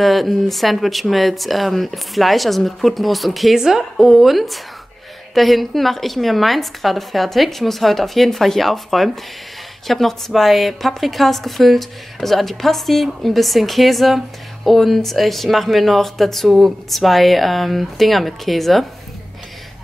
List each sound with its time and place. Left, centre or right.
0.0 s a woman's voice: centre
3.5 s a woman's voice: centre